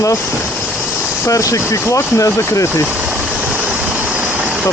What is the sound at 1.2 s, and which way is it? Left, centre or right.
Speech, left.